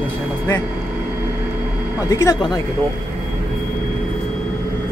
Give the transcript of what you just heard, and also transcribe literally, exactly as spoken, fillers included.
らっしゃいますね。まあ、できなくはないけど。